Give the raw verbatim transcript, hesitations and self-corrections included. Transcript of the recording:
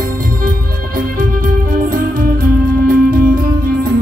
(no speech)